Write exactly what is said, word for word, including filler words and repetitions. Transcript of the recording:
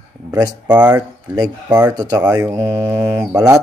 Breast part, leg part, at saka yung balat.